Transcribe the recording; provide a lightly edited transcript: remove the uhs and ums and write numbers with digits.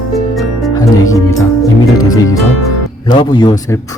한 얘기입니다. 의미를 되새기서 Love yourself.